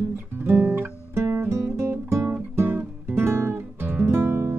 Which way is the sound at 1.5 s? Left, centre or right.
Right.